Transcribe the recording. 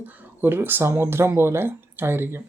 ഒരു സമുദ്രം പോലെ ആയിരിക്കും.